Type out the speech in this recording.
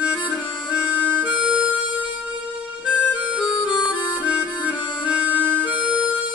(no speech)